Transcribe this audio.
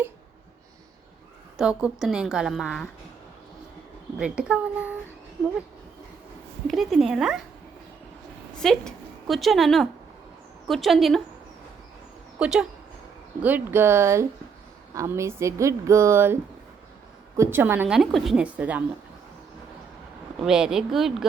తోకుపుతున్నా. ఏం కావాలమ్మా? బ్రెడ్ కావాలా? బాబాయ్, ఇక్కడే తినేయాలా? సిట్, కూర్చో నన్ను, కూర్చొని తిను, కూర్చో. Good girl Ammu is a good girl. కూర్చోమనగానే కూర్చునేస్తుంది Ammu. Very good.